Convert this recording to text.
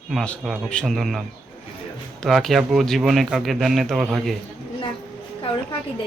মাশাআল্লাহ, খুব সুন্দর নাম। তো আখি আপু জীবনে কাউকে দেন নাই তো আবার ফাঁকি? না, কাউরে ফাঁকি দেয়।